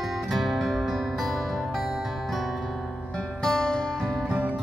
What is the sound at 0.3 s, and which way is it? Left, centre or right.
Music, centre.